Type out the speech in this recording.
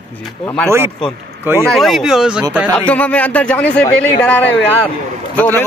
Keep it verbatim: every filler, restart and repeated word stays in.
हमारे कोई कौन कोई कोई भी हो सकता है। अब तुम हमें अंदर जाने से पहले ही डरा रहे हो यार। तो।